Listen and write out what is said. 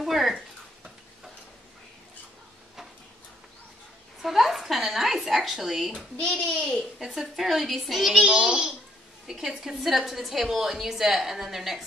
Work. So that's kind of nice, actually. Dee Dee. It's a fairly decent angle. The kids can sit up to the table and use it, and then their necks